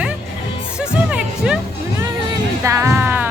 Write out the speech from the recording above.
수제 맥주입니다.